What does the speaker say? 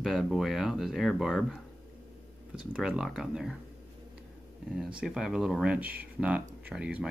Bad boy out, this Airbarb. Put some thread lock on there. And see if I have a little wrench. If not, try to use my